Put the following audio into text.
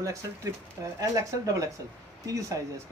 XL, L XL, double XL, तीन size है इसका।